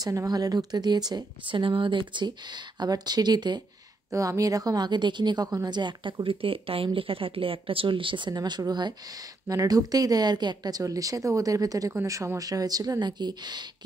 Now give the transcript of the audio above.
Cinema হলে ঢুকতে দিয়েছে, সিনেমাও দেখছি আবার 3D-তে। তো আমি এরকম আগে দেখিনি কখনো যে 1:20-তে টাইম লেখা থাকলে 1:40-এ সিনেমা শুরু হয়, মানে ঢুকতেই দেয় আর কি 1:40-এ। তো ওদের ভেতরে কোনো সমস্যা হয়েছিল নাকি।